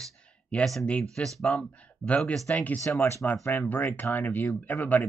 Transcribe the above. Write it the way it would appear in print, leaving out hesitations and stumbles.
Yes, indeed. Fist bump. Vogus, thank you so much, my friend. Very kind of you. Everybody.